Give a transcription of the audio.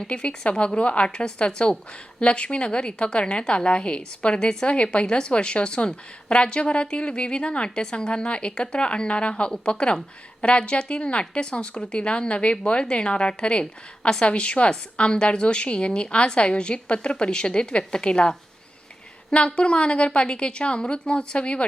Scientific सभागृह, आठ रस्ता चौक, लक्ष्मीनगर इथं करण्यात आलं आहे. स्पर्धेचं हे पहिलंच वर्ष असून राज्यभरातील विविध नाट्यसंघांना एकत्र आणणारा हा उपक्रम राज्यातील नाट्यसंस्कृतीला नवे बळ देणारा ठरेल, असा विश्वास आमदार जोशी यांनी आज आयोजित पत्रपरिषदेत व्यक्त केला. नागपूर महानगरपालिकेच्या अमृत महोत्सवी.